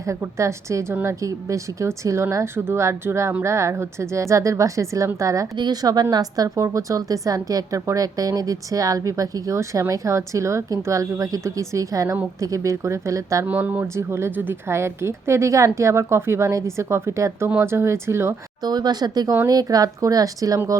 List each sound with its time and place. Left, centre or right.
0.0 s speech: right
5.5 s a woman's voice: right
13.4 s speech: right
13.9 s speech: right
18.6 s a woman's voice: right